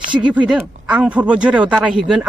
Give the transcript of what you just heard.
सिगिफैदों। आं पर्बतझरायाव दारायहैगोन।